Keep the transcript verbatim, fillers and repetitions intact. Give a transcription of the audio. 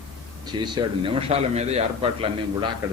చేశాడు. నిమిషాల మీద ఏర్పాట్లన్నీ కూడా అక్కడ.